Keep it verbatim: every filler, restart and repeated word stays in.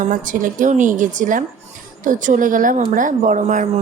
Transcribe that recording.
আমার ছেলেকেও নিয়ে গেছিলাম। তো চলে গেলাম আমরা বড় মার।